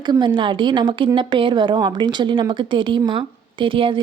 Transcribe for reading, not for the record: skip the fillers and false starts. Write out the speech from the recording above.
முன்னாடி நமக்கு என்ன பேர் வரும் அப்படின்னு சொல்லி நமக்கு தெரியுமா? தெரியாது.